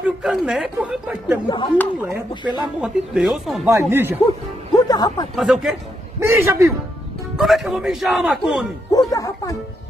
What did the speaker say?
O caneco, rapaz, tu é muito lerdo, pelo amor de Deus, homem. Vai, mija. Cuida, rapaz. Fazer o quê? Mija, Bill. Como é que eu vou mijar, Marconi? Cuida, rapaz.